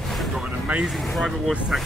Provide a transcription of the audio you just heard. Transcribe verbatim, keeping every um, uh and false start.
We've got an amazing private water taxi.